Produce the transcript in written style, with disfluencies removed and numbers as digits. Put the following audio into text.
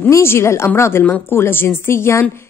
نيجي للأمراض المنقولة جنسيا.